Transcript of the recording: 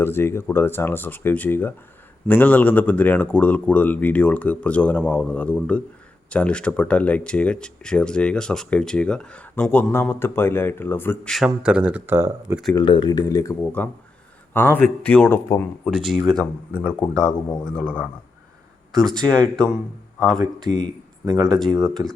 ചെയ്യുക. കൂടാതെ channel subscribe ചെയ്യുക. നിങ്ങൾ നൽകുന്ന പിന്തുണയാണ് കൂടുതൽ കൂടുതൽ വീഡിയോകൾക്ക് പ്രചോദനമാവുന്നത്. അതുകൊണ്ട് ചാനൽ ഇഷ്ടപ്പെട്ടാൽ ലൈക്ക് ചെയ്യുക, ഷെയർ ചെയ്യുക, സബ്സ്ക്രൈബ് ചെയ്യുക. നമുക്ക് ഒന്നാമത്തെ പൈലായിട്ടുള്ള വൃക്ഷം തിരഞ്ഞെടുത്ത വ്യക്തികളുടെ റീഡിങ്ങിലേക്ക് പോകാം. ആ വ്യക്തിയോടൊപ്പം ഒരു ജീവിതം നിങ്ങൾക്കുണ്ടാകുമോ എന്നുള്ളതാണ്. തീർച്ചയായിട്ടും ആ വ്യക്തി നിങ്ങളുടെ ജീവിതത്തിൽ